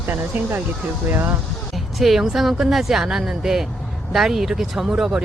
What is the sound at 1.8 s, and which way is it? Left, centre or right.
A woman's voice, centre.